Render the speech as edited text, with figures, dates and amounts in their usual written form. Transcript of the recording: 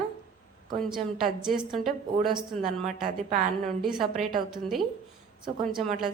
కొంచెం టచ్ చేస్తుంటే ఊడొస్తుంది అనమాట, అది ప్యాన్ నుండి సపరేట్ అవుతుంది. సో కొంచెం అట్లా.